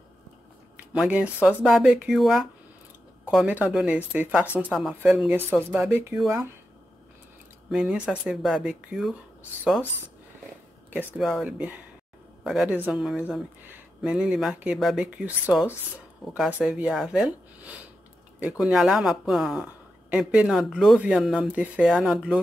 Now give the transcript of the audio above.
Mwen gen sòs barbecue a. Kòm etan done se fason sa m ap fè l, m gen sòs barbecue a. Men ni sa se barbecue sauce. Kès ki pa wè l byen? Pa gade zong mwen, mezanmi. Men ni li make barbecue sauce. Ou ka sèvi avè l. E kounya la, m ap pran enpe nan dlo vyann nan m te fè a, nan dlo.